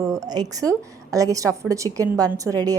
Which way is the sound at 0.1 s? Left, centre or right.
Centre.